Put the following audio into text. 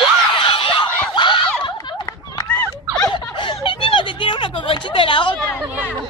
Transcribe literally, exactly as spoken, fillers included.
Encima te tira una cocochita de la otra.